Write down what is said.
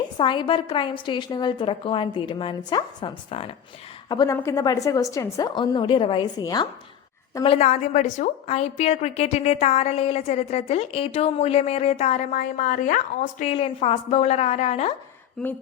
Cyber crime സ്റ്റേഷനുകൾ തുറക്കുവാൻ തീരുമാനിച്ച സംസ്ഥാനം. അപ്പോൾ നമുക്കിന്ന് പഠിച്ച ക്വസ്റ്റ്യൻസ് ഒന്നുകൂടി റിവൈസ് ചെയ്യാം. നമ്മളിന്ന് ആദ്യം പഠിച്ചു IPL ക്രിക്കറ്റിന്റെ താരലേല ചരിത്രത്തിൽ ഏറ്റവും മൂല്യമേറിയ താരമായി മാറിയ Australian fast bowler ആരാണ്?